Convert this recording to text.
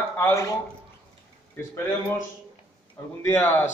Algo que esperemos algún día.